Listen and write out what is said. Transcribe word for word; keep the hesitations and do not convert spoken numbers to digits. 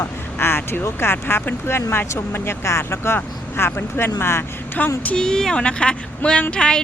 อ่าถือโอกาสพาเพื่อนๆมาชมบรรยากาศ แล้วก็พาเพื่อนๆมาท่องเที่ยวนะคะ เมืองไทย